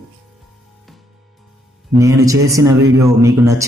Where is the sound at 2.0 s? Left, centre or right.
Centre.